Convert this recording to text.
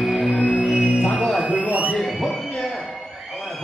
Takhle, to bylo asi hodně, ale.